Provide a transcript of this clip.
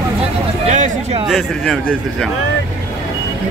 Jai Shri Shyam, Jai Shri Shyam, Jai Shri Shyam.